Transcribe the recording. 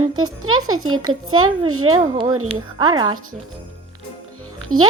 Антистреса тільки це вже горіх, арахіс. Я